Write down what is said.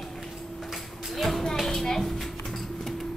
上に参ります。